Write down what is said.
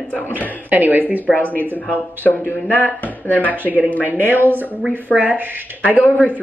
Its own. Anyways, these brows need some help, so I'm doing that. And then I'm actually getting my nails refreshed. I go every